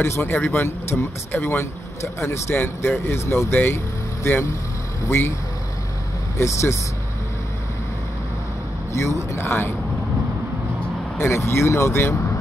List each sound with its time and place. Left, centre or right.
0.0 s speech: left
2.5 s speech: left
6.3 s speech: left
8.9 s speech: left
11.1 s speech: left